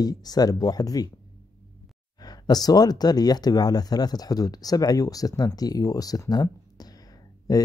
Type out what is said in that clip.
سالب 1 V. السؤال التالي يحتوي على ثلاثة حدود: 7 u أس 2 t u أس 2.